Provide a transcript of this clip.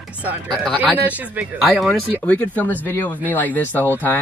Cassandra, even though she's bigger than me. I honestly, we could film this video with me like this the whole time.